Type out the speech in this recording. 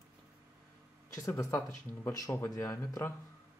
Часы достаточно небольшого диаметра.